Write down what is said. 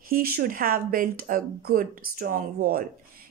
He should have built a good strong wall.